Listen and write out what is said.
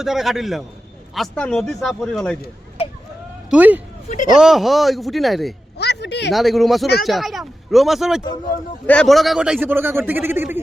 তারা কাটিলাম, আস্তা নদী চাপ করে ফেলাই দিয়ে। তুই? ও হ, এগু ফুটি নাই রে। না রে, এগু রৌ মাছর বাচ্চা, রৌ মাছর বাচ্চা। এ বড় কাকট আইছে, বড় কাকট, দেখি, দেখি, দেখি, দেখি।